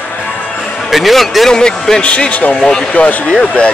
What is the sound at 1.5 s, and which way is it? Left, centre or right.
Speech, centre.